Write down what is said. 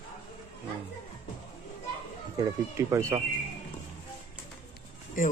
ఇక్కడ 50 పైసా.